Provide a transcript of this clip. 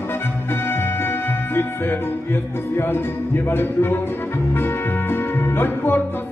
Sin ser un día especial, llévale flores. No importa.